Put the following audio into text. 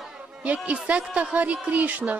Як і секта Харі Крішна.